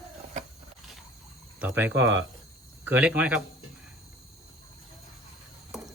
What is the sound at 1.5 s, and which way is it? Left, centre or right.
Speech, centre.